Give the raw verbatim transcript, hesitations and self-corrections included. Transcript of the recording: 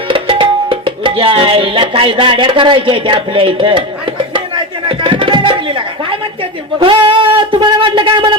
तुझ्या आईला काय गाड्या करायच्या त्या आपल्या इथं? आणि मग हे नाही ते नाही काय म्हणायला लागली का? काय म्हणते ते बघ. हो, तुम्हाला वाटलं काय मला?